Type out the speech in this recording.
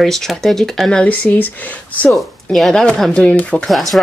Strategic analysis. So yeah, that's what I'm doing for class.